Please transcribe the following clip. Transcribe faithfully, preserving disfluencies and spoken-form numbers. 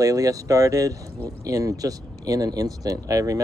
Ecolalia started in just in an instant. I remember.